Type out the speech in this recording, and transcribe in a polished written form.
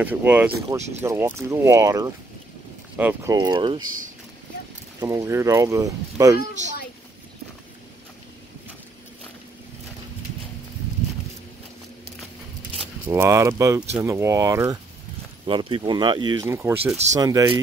If it was, of course, he's got to walk through the water, of course. Come over here to all the boats. A lot of boats in the water. A lot of people not using them. Of course, it's Sunday.